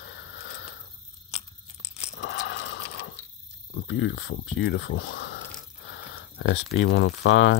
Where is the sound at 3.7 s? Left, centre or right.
Left.